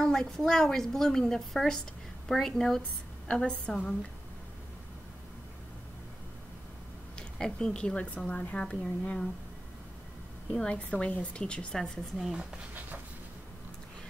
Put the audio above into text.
Like flowers blooming the first bright notes of a song. I think he looks a lot happier now. He likes the way his teacher says his name.